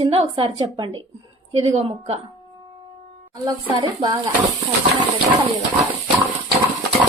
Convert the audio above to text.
ఒకసారి చెప్పండి. ఇదిగో ముక్క మళ్ళీ ఒకసారి బాగా కలిసినట్లయితే కలియబెట్టాలి.